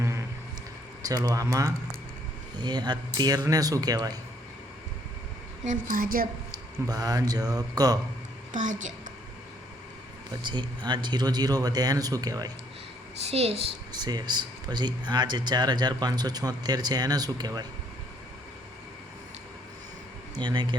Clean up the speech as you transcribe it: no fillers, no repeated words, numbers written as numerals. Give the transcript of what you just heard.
ચલો, આમાં એ આ 13ને શું કહેવાય? ને ભાજપ. ભાજક. ભાજક. પછી આ 0 0 વધે એને શું કહેવાય? શેષ. શેષ. પછી આ જે 4576 છે એને શું કહેવાય? એને કહેવાય.